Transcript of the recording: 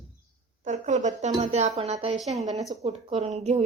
तर खलबत्त्यामध्ये आपण आता हे शेंगदाण्याचं कूट करून घेऊया.